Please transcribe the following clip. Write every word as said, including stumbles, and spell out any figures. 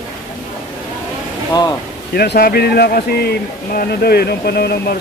Oh. Sinasabi nila kasi, ano daw eh, nung panahon ng